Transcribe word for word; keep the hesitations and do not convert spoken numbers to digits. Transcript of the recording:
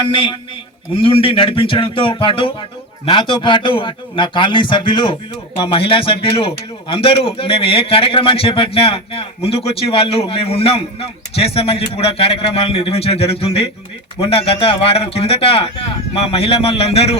ముందుండి నడిపించడంతో పాటు నాతో పాటు నా కాలనీ సభ్యులు, మా మహిళా సభ్యులు అందరూ మేము ఏ కార్యక్రమాన్ని చేపట్టినా ముందుకొచ్చి వాళ్ళు మేము ఉన్నాం, చేస్తామని చెప్పి కూడా కార్యక్రమాలను నిర్మించడం జరుగుతుంది. మొన్న గత వారం కిందట మా మహిళా మనులందరూ.